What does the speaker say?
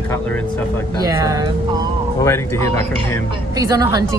Cutlery and stuff like that. Yeah. So we're waiting to hear back from him. He's on a hunting